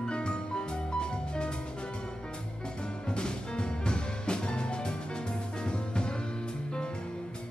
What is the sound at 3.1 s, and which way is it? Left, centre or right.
Music, left.